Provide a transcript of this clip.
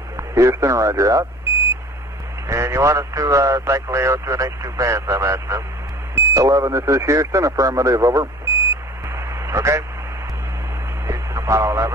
Houston, roger, out. And you want us to cycle the O2 and H2 fans, I imagine, huh? 11, this is Houston, affirmative, over. Okay. Houston, Apollo 11.